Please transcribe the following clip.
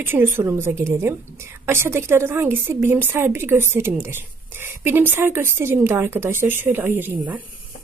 Üçüncü sorumuza gelelim. Aşağıdakilerden hangisi bilimsel bir gösterimdir? Bilimsel gösterimde arkadaşlar şöyle ayırayım ben.